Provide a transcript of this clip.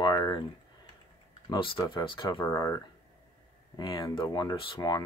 And most stuff has cover art. And the WonderSwan